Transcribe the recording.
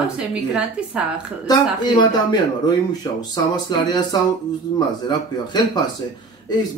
ემიგრანტი სახლი. და იმ ადამიანმა რო იმუშაოს 300 ლარიან იმაზე, რა ქვია, ხელფასზე, ის.